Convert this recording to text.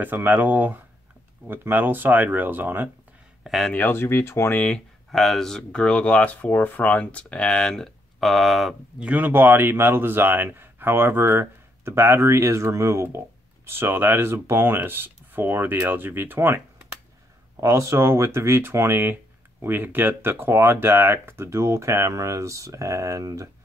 With metal side rails on it. And the LG V20 has Gorilla Glass 4 front and unibody metal design. However, the battery is removable. So that is a bonus for the LG V20. Also with the V20, we get the quad DAC, the dual cameras, and